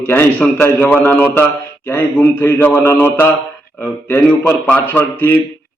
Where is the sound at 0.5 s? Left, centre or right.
Left.